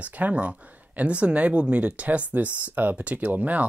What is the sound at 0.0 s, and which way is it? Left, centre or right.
Speech, right.